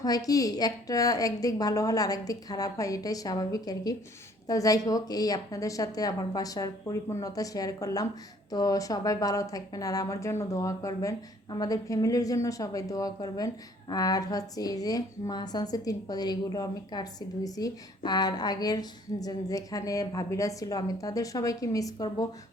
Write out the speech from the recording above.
হয় কি, একটা একদিক ভালো হলে আরেকদিক খারাপ হয়, এটাই স্বাভাবিক আর কি। তো যাই হোক, এই আপনাদের সাথে আমার বাসার পরিপূর্ণতা শেয়ার করলাম। তো সবাই ভালো থাকবেন আর আমার জন্য দোয়া করবেন, আমাদের ফ্যামিলির জন্য সবাই দোয়া করবেন। আর হচ্ছে এই যে মাছ আনছে তিন পদের, এগুলো আমি কাটছি ধুইছি। আর আগের যেখানে ভাবিরা ছিল আমি তাদের সবাইকে মিস করব।